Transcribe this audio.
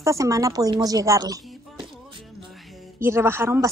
Esta semana pudimos llegarle. Y rebajaron bastante.